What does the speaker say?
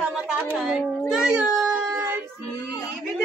Matakay. Dayon!